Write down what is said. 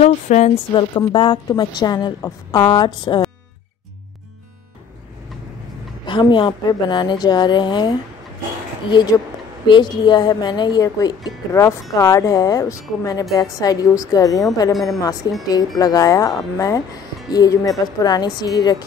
Hello friends, welcome back to my channel of arts. हम यहाँ पे बनाने जा रहे हैं, ये जो पेज लिया है मैंने, ये कोई एक रफ कार्ड है, उसको मैंने back side use कर रही हूँ। पहले मैंने मास्किंग टेप लगाया, अब मैं ये जो मेरे पास पुरानी सीढ़ी रखी।